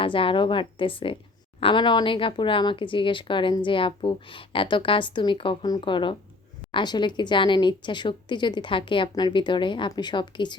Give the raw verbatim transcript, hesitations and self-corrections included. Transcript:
কাজ আরও বাড়তেছে। আমার অনেক আপুরা আমাকে জিজ্ঞেস করেন যে আপু এত কাজ তুমি কখন করো? আসলে কি জানেন, ইচ্ছা শক্তি যদি থাকে আপনার ভিতরে, আপনি সব কিছু।